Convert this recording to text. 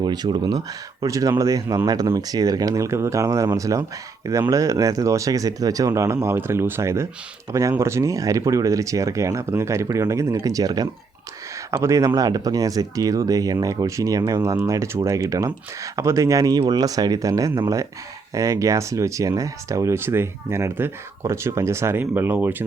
ഒഴിച്ചു കൊടുക്കുന്നു. ഒഴിച്ചിട്ട് നമ്മളത് നന്നായിട്ടൊന്ന് മിക്സ് ചെയ്തെടുക്കുകയാണ്. നിങ്ങൾക്കിത് കാണുമ്പോൾ തന്നെ മനസ്സിലാവും, ഇത് നമ്മൾ നേരത്തെ ദോശയ്ക്ക് സെറ്റ് ചെയ്ത് വെച്ചതുകൊണ്ടാണ് മാവ് ഇത്ര ലൂസായത്. അപ്പോൾ ഞാൻ കുറച്ചിനി അരിപ്പൊടി കൂടെ ഇതിൽ ചേർക്കുകയാണ്. അപ്പോൾ നിങ്ങൾക്ക് അരിപ്പൊടി ഉണ്ടെങ്കിൽ നിങ്ങൾക്കും ചേർക്കാം. അപ്പോൾ ദേ നമ്മൾ അടുപ്പൊക്കെ ഞാൻ സെറ്റ് ചെയ്തു. ദേ എണ്ണയൊക്കെ ഒഴിച്ച് ഇനി എണ്ണ ഒന്ന് നന്നായിട്ട് ചൂടാക്കി കിട്ടണം. അപ്പോൾ ദേ ഞാൻ ഈ ഉള്ള സൈഡിൽ തന്നെ നമ്മളെ ഗ്യാസിൽ വെച്ച് തന്നെ സ്റ്റൗവിൽ വെച്ച് ദേ ഞാനടുത്ത് കുറച്ച് പഞ്ചസാരയും വെള്ളവും ഒഴിച്ച്.